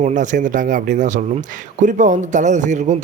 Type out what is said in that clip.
ஒன்றா சேர்ந்துட்டாங்க அப்படின்னு தான் சொல்லணும். குறிப்பாக வந்து தல ரசிகருக்கும்.